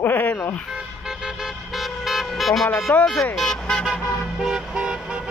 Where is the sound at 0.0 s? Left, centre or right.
Left.